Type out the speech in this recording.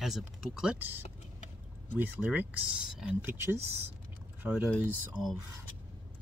Has a booklet with lyrics and pictures, photos of.